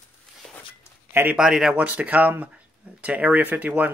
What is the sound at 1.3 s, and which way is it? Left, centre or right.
Speech, centre.